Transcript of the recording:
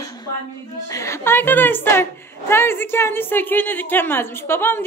Banyoyu bir şey. Arkadaşlar, terzi kendi söküğünü dikemezmiş. Babam.